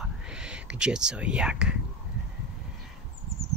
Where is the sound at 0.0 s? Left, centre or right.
Centre.